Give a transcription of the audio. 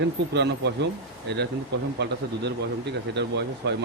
কুকরানো পশম, এটা কিন্তু পশম পাল্টাচ্ছে, দুধের পশম, ঠিক আছে। এটার বয়স 6 মাস।